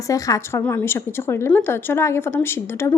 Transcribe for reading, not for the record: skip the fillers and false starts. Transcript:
আছে কাজকর্ম আমি সব কিছু করিলাম। তো চলো আগে প্রথম সিদ্ধটা।